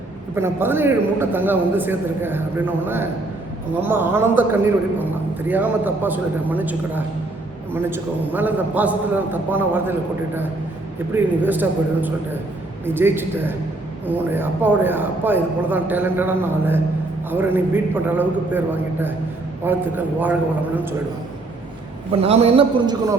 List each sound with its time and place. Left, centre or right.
0.3 s a man's voice: centre
11.1 s a man's voice: centre
22.1 s a man's voice: centre